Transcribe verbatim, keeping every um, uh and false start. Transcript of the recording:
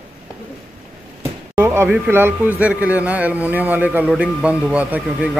तो अभी फ़िलहाल कुछ देर के लिए ना एल्युमिनियम वाले का लोडिंग बंद हुआ था, क्योंकि।